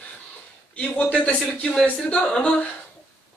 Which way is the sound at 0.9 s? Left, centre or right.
Left.